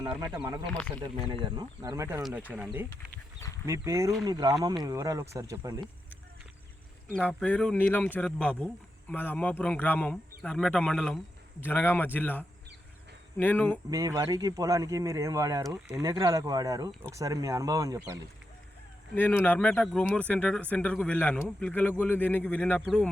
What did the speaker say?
నర్మేట మన గ్రోమోర్ సెంటర్ మేనేజర్ను, నర్మేట నుండి వచ్చానండి. మీ పేరు, మీ గ్రామం, మీ వివరాలు ఒకసారి చెప్పండి. నా పేరు నీలం శరత్ బాబు. మాది అమ్మాపురం గ్రామం, నర్మేట మండలం, జనగామ జిల్లా. నేను మీ వరికి పొలానికి మీరు ఏం వాడారు, ఎన్ని ఎకరాలకు వాడారు, ఒకసారి మీ అనుభవం చెప్పండి. నేను నర్మేట గ్రోమోర్ సెంటర్కు వెళ్ళాను. పిలకల గోలు దేనికి వెళ్ళినప్పుడు.